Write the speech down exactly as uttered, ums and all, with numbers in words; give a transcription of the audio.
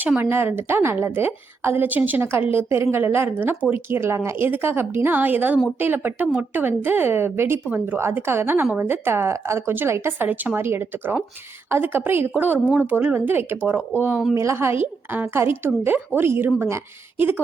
மண்ணாக இருந்துட்டால் நல்லது. அதில் சின்ன சின்ன கல் பெருங்கல் எல்லாம் இருந்ததுன்னா பொறுக்கிடலாங்க. எதுக்காக அப்படின்னா ஏதாவது முட்டையில் பட்டு மொட்டு வந்து வெடிப்பு வந்துடும். அதுக்காக தான் நம்ம வந்து த அதை கொஞ்சம் லைட்டாக சலிச்ச மாதிரி எடுத்துக்கிறோம். அதுக்கப்புறம் இது கூட ஒரு மூணு பொருள் வந்து வைக்க போகிறோம். மிளகாய், கறித்துண்டு, ஒரு இரும்புங்க. இதுக்கு.